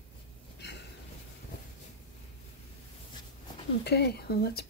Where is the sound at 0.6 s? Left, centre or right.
Left.